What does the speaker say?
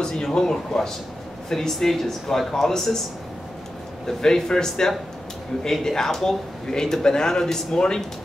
In your homework question, 3 stages: glycolysis, the very first step, you ate the apple, you ate the banana this morning.